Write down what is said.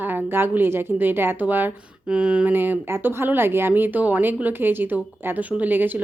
গা গুলিয়ে যায়, কিন্তু এটা এতবার মানে এত ভালো লাগে, আমি তো অনেকগুলো খেয়েছি, তো এত সুন্দর লেগেছিলো।